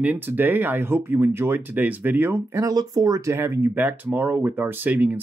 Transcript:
In today, I hope you enjoyed today's video, and I look forward to having you back tomorrow with our Saving and